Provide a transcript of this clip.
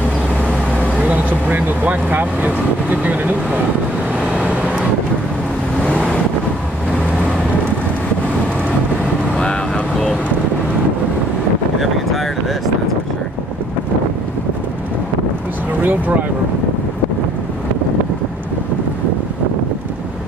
You're on some brand new blacktop, you think you're in a new car. Wow, how cool. You never get tired of this, that's for sure. This is a real driver.